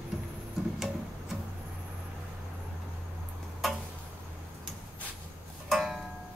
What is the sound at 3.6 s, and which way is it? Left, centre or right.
Tick-tock, centre.